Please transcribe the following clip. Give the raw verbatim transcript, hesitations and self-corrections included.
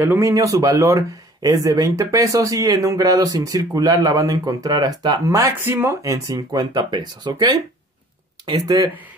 Aluminio. Su valor es de veinte pesos y en un grado sin circular la van a encontrar hasta máximo en cincuenta pesos, ¿ok? Este